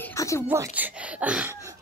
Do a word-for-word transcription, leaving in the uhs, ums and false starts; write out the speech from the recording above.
I can watch. Uh,